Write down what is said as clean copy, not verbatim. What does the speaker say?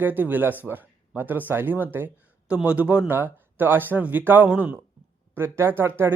आहे ते विलासवर. मात्र सायली म्हणते, तो मधुभाऊंना तो आश्रम विकावा म्हणून त्या त्या.